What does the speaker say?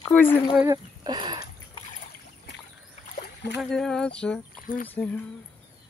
Джакузи моя. Моя джакузи.